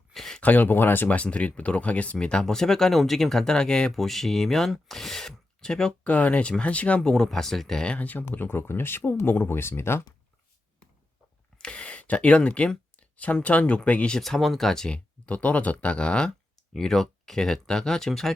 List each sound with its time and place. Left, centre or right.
0.1 s a sound: centre
0.4 s speech: left
1.0 s speech: left; by 5.9 s centre
6.1 s speech: left; by 7.8 s centre
7.9 s speech: left
11.5 s a sound: left
13.4 s speech: left
14.2 s speech: centre
14.9 s speech: left; by 18.3 s centre